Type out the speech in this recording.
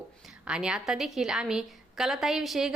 आणि आता देखील आम्ही कलाताईविषयी.